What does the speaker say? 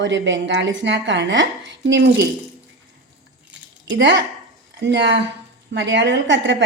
ഒരു ബംഗാളി സ്നാക്കാണ് നിംകി. ഇത് മലയാളികൾക്ക് അത്ര